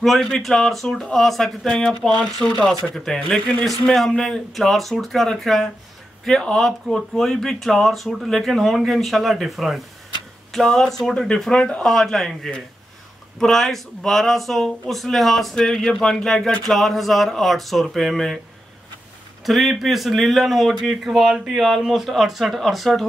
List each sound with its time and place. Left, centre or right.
0.2 s speech: centre
2.1 s speech: left
2.7 s speech: centre
3.3 s speech: left
3.9 s speech: centre
11.5 s speech: left
11.8 s speech: centre
13.4 s speech: centre
19.4 s speech: centre